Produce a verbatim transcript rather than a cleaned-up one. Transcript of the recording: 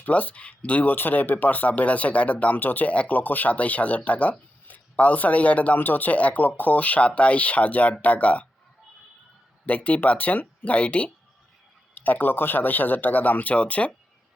Plus দুই বছরের paper update আছে। গাড়িটার দাম হচ্ছে এক লক্ষ সাতাইশ হাজার টাকা। পালসার এই গাড়িটার দাম হচ্ছে এক লক্ষ সাতাইশ হাজার টাকা। দেখতেই পাচ্ছেন গাড়িটি, এক লক্ষ সাতাইশ হাজার টাকা দাম চাওয়া হচ্ছে।